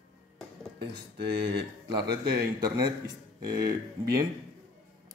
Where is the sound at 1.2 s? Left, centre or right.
Right.